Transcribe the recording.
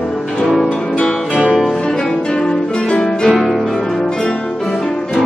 (no speech)